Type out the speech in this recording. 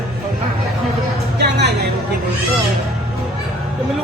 ยากง่ายไงลุงจิม จะไม่รู้